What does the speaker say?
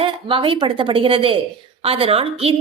வகைப்படுத்தப்படுகிறது. அதனால் இந்த